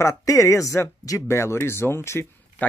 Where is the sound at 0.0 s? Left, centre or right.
Left.